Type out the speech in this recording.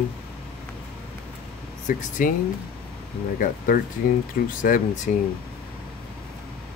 16, and I got 13 through 17.